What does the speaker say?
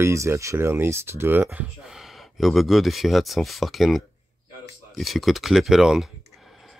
Easy actually on these to do it. It'll be good if you had some fucking, if you could clip it on.